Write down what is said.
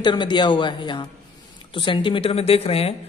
में दिया हुआ है यहाँ, तो सेंटीमीटर में देख रहे हैं।